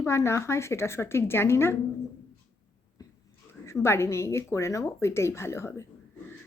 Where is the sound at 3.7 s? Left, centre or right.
Left.